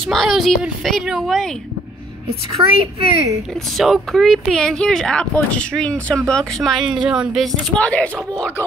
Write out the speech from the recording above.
Smile's even faded away. It's creepy. It's so creepy. And here's Apple just reading some books, minding his own business. While there's a war going.